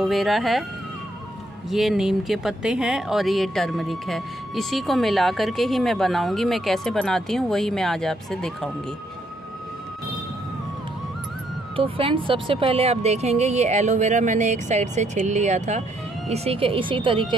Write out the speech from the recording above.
Aloe vera है, ये नीम के पत्ते हैं और ये टर्मरिक है। इसी को मिला करके ही मैं बनाऊंगी। मैं कैसे बनाती हूँ वही मैं आज आपसे दिखाऊंगी। तो फ्रेंड्स, सबसे पहले आप देखेंगे ये एलोवेरा मैंने एक साइड से छील लिया था। इसी तरीके।